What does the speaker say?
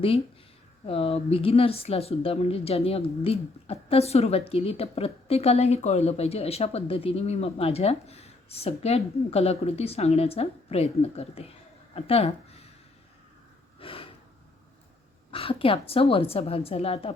अगदी बिगिनर्सलासुद्धा, म्हणजे ज्यांनी अगदी आत्ताच सुरुवात केली त्या प्रत्येकाला हे कळलं पाहिजे, अशा पद्धतीने मी माझ्या सगळ्या कलाकृती सांगण्याचा प्रयत्न करते. आता हा कॅपचा वरचा भाग झाला. आता.